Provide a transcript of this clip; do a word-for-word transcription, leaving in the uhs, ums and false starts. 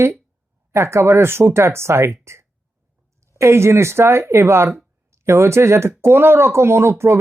একেবারে shoot at site. এই জিনিসটা এবার হয়েছে যাতে কোনো রকম অনুপ্রবেশ।